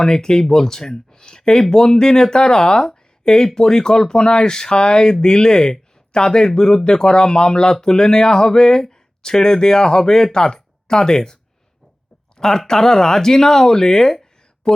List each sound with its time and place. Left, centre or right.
0.0 s speech: left
12.4 s speech: centre